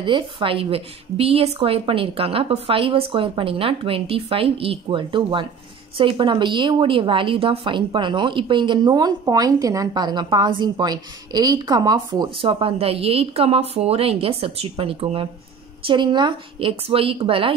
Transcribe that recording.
5. பியை ஸ்கொயர் பண்ணியிருக்காங்க. அப்போ 5 ஸ்கொயர் பண்ணிங்கன்னா 25 equal to 1. So இப்போ நம்ம ஏவோடைய வேல்யூ தான் ஃபைண்ட் பண்ணணும். இப்போ இங்கே நோன் பாயிண்ட் என்னன்னு பாருங்கள், passing point 8, 4. So அப்போ அந்த 8, 4 இங்கே சப்ஸ்டியூட் பண்ணிக்கோங்க. சரிங்களா? எக்ஸ் ஒய்க்கு பதிலாக.